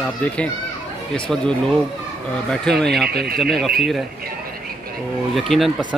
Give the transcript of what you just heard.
आप देखें इस वक्त जो लोग बैठे हुए हैं यहाँ पे जमे गफ़ीर है, तो यकीनन पसंद।